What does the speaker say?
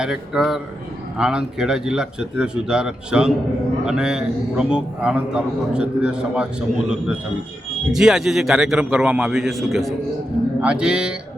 Director, Anand Kheda જિલ્લા ક્ષત્રિય સુધારક સંઘ અને પ્રમુખ, આણંદ તાલુકા ક્ષત્રિય સમાજ સમૂહ લગ્ન સમિતિ. જી, આજે જે કાર્યક્રમ કરવામાં આવ્યો છે, શું કહેશો? આજે